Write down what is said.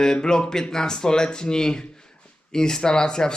Blok 15-letni, instalacja w